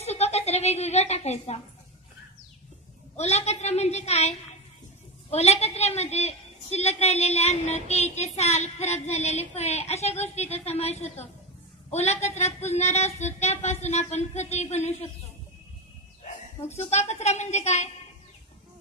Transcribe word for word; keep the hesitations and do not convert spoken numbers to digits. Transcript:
सुका कचरा वेगवेगळा टाकायचा. ओला कचरा म्हणजे काय? ओल्या कचऱ्यामध्ये शिल्लक राहिलेले अन्न, केळीचे साल, खराब झालेले फळे अशा गोष्टीचा समावेश होतो. ओला कचरा कुजणारा असतो, त्यापासून आपण खतही बनवू शकतो. मग सुका कचरा म्हणजे काय?